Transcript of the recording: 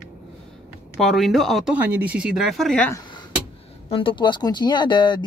Power window auto hanya di sisi driver ya. Untuk tuas kuncinya ada di